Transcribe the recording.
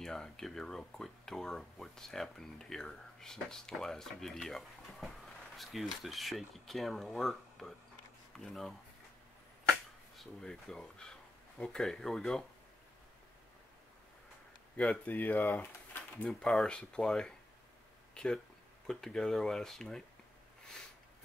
Give you a real quick tour of what's happened here since the last video. Excuse the shaky camera work, but you know, it's the way it goes. Okay, here we go. Got the new power supply kit put together last night.